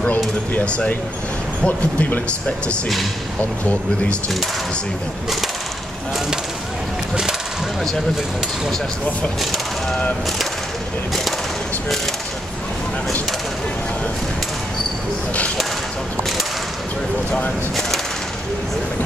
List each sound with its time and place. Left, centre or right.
1.6 s speech: left
3.3 s speech: left